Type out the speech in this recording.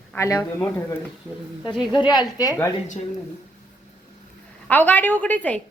आल्यावर. मोठ्या गाडी. तर हे घरी आलते. गाडीची नाही. अहो, गाडी उघडीच आहे.